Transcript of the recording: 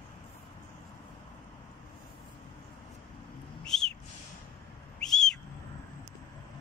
(no speech)